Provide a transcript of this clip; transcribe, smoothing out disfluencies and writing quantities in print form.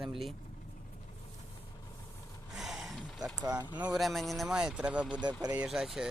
Землі. Така. Ну, времени немає, треба буде переїжджати.